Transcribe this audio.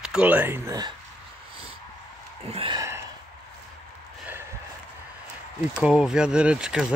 Kolejny. I koło wiadereczka.